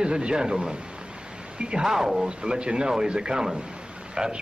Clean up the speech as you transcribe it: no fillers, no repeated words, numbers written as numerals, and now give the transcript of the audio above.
He's a gentleman. He howls to let you know he's a-comin'. That's